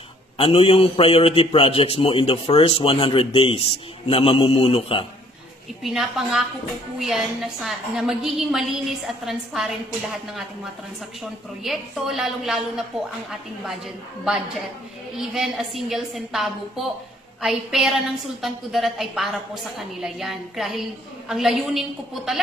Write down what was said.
Ano yung priority projects mo in the first 100 days na mamumuno ka? Ipinapangako ko po yan na magiging malinis at transparent po lahat ng ating mga transaksyon, proyekto, lalong-lalo na po ang ating budget. Even a single centavo po ay pera ng Sultan Kudarat ay para po sa kanila yan. Dahil ang layunin ko po talaga